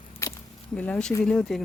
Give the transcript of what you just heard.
गेल्या वर्षी दिले होते.